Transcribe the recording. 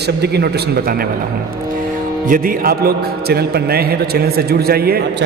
शब्द की नोटेशन बताने वाला हूँ। यदि आप लोग चैनल पर नए हैं तो चैनल से जुड़ जाइए।